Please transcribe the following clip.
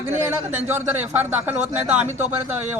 मागणी आहे ना का त्यांच्यावर जर FIR दाखल होत नाही तर आम्ही तोपर्यंत हे.